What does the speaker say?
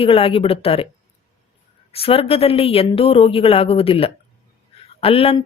ರೋಗಿಗಳಾಗಿ ಬಿಡುತ್ತಾರೆ. ಸ್ವರ್ಗದಲ್ಲಿ ಎಂದೂ ರೋಗಿಗಳಾಗುವುದಿಲ್ಲ. ಅಲ್ಲಂತೂ.